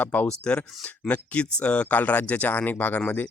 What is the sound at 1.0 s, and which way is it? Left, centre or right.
Speech, left.